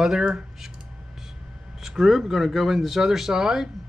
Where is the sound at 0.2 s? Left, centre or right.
Centre.